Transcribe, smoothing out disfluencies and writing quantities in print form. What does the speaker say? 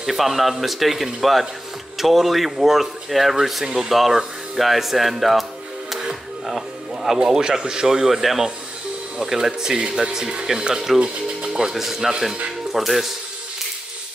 If I'm not mistaken, but totally worth every single dollar, guys. And I wish I could show you a demo. Okay, let's see if you can cut through. Of course, this is nothing for this.